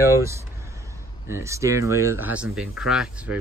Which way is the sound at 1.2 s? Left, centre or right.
Centre.